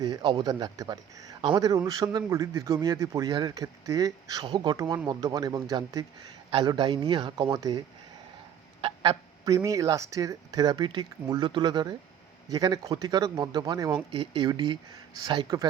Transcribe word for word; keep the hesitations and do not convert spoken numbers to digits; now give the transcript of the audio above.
অবদান রাখতে পারে। আমাদের অনুসন্ধানগুলি দীর্ঘমেয়াদী পরিহারের ক্ষেত্রে সহঘটমান মদ্যপান এবং যান্ত্রিক অ্যালোডাইনিয়া কমাতে অ্যাপ্রেমিলাস্টের থেরাপিউটিক মূল্য তুলে ধরে, যেখানে ক্ষতিকারক মদ্যপান এবং এউডি সাইকোপ্যাথ।